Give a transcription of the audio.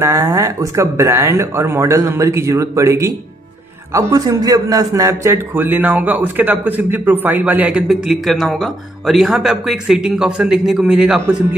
बनाया है उसका ब्रांड और मॉडल नंबर की जरूरत पड़ेगी। आपको सिंपली अपना स्नैपचैट खोल लेना होगा। उसके बाद आपको सिंपली प्रोफाइल वाले आइकन पे क्लिक करना होगा और यहाँ पे आपको एक सेटिंग का ऑप्शन देखने को मिलेगा। आपको सिंपली